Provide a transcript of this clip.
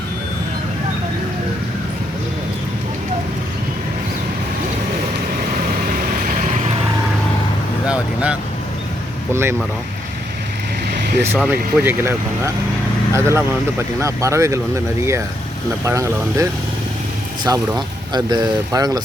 இதுதான் பார்த்திங்கன்னா புன்னை மரம். இது சுவாமிக்கு பூஜைக்கெல்லாம் வைப்பாங்க. அதெல்லாம் வந்து பார்த்திங்கன்னா பறவைகள் வந்து நிறைய இந்த பழங்களை வந்து சாப்பிடும். அந்த பழங்களை.